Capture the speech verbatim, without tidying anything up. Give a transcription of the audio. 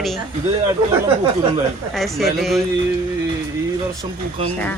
ഇത് അടുത്ത കൊല്ലം പൂക്കും എന്തായാലും. അത് ശരി. എന്തായാലും ഇത് ഈ- ഈ വർഷം പൂക്കാൻ.